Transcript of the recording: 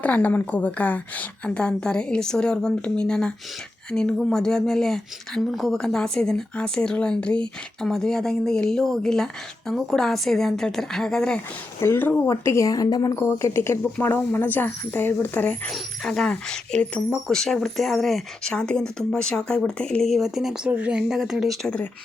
ಅಂಡಮಾನ್ಗೆ ಹೋಗ್ಬೇಕಾ ಅಂತ ಅಂತಾರೆ. ಇಲ್ಲಿ ಸೂರ್ಯ ಅವ್ರು ಬಂದ್ಬಿಟ್ಟು ಮೀನಾನ, ನಿನಗೂ ಮದುವೆ ಆದಮೇಲೆ ಹನಿಮೂನ್ಗೆ ಹೋಗ್ಬೇಕಂತ ಆಸೆ ಇದೆ, ಆಸೆ ಇರಲ್ಲನ್ರಿ, ನಮ್ಮ ಮದುವೆ ಆದಾಗಿಂದ ಎಲ್ಲೂ ಹೋಗಿಲ್ಲ, ನನಗೂ ಕೂಡ ಆಸೆ ಇದೆ ಅಂತ ಹೇಳ್ತಾರೆ. ಹಾಗಾದರೆ ಎಲ್ರಿಗೂ ಒಟ್ಟಿಗೆ ಅಂಡಮಾನ್ಗೆ ಹೋಗೋಕ್ಕೆ ಟಿಕೆಟ್ ಬುಕ್ ಮಾಡೋ ಮನೋಜ ಅಂತ ಹೇಳ್ಬಿಡ್ತಾರೆ. ಆಗ ಇಲ್ಲಿ ತುಂಬ ಖುಷಿಯಾಗ್ಬಿಡುತ್ತೆ. ಆದರೆ ಶಾಂತಿಗಂತೂ ತುಂಬ ಶಾಕ್ ಆಗಿಬಿಡುತ್ತೆ. ಇಲ್ಲಿಗೆ ಇವತ್ತಿನ ಎಪಿಸೋಡ್ ಎಂಡ್ ಆಗುತ್ತೆ ನೋಡಿ. ಇಷ್ಟ ಆದರೆ.